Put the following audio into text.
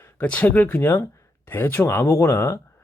그러니까 책을 그냥 대충 아무거나.